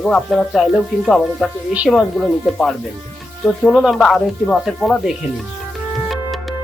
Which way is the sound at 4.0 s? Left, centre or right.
Centre.